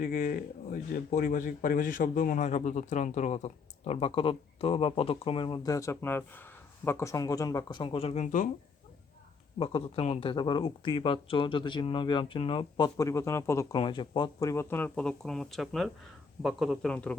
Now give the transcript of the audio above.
দিকে ওই যে পারিভাষিক শব্দ মনে হয় শব্দতত্ত্বের অন্তর্গত। তারপর বাক্যতত্ত্ব বা পদক্রমের মধ্যে আছে আপনার বাক্য সংকোচন, বাক্য সংকোচন কিন্তু বাক্যতত্ত্বের মধ্যে। তারপর উক্তি, বাচ্য, যতিচিহ্ন, বিরামচিহ্ন, পদ পরিবর্তন আর পদক্রম। যে পদ পরিবর্তন আর পদক্রম হচ্ছে আপনার বাক্যতত্ত্বের অন্তর্গত।